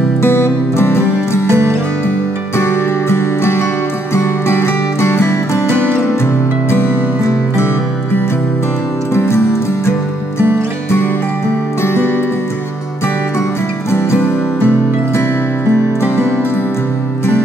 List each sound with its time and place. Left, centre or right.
0.2 s music: left
1.5 s music: right
2.5 s music: left
9.1 s music: left
11.8 s music: left
13.9 s music: left
16.0 s music: left